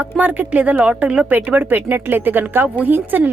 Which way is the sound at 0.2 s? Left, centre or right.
Right.